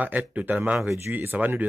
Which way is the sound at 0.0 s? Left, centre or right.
Right.